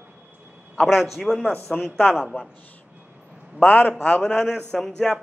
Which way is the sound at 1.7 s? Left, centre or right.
Centre.